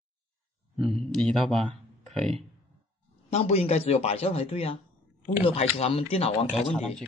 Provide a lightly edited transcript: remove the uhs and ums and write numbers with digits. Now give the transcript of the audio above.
1到8可以。那不应该只有白校才对啊？为了排除他们电脑网开问题。